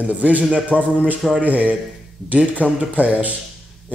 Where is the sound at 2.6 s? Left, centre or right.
Right.